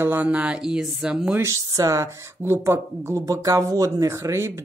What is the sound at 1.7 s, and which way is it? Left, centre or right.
Speech, right.